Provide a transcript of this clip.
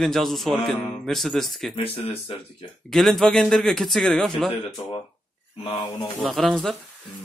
Жазуусу бар экен, Мерседестики. Мерседестердики. Гелендвагендерге кетсе керек, а ушул, а? Кете берет, ооба. Мына. Мына караңыздар.